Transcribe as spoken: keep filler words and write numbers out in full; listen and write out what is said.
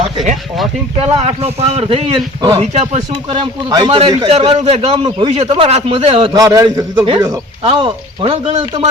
હે, વોટિંગ પહેલા આટલો પાવર થઈ ગયો તો હા. નીચા પર શું કરે એમ કહું તો હા, ઈ તો તમારે દેખાય છે. વિચારવાનું છે, ગામનું ભવિષ્ય તમારા હાથમાં છે હવે તો. ના, રેડી છે, શીતલ પડ્યો છો. આવો ભણલ ગણલ તમારે.